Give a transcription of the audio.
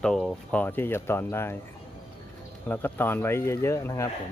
โตพอที่จะตอนได้ เราก็ตอนไว้เยอะๆนะครับผม